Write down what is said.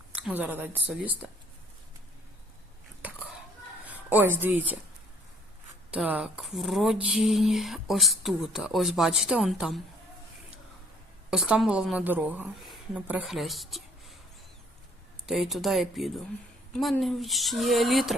Ну, зараз дайте залізти. Так. Ось, дивіться. Так, вроде ось тут. Ось бачите, он там. Ось там головна дорога. На перехресті. Та й туди я піду. У мене ж є елітра.